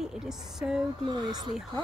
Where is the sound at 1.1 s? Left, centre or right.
Centre.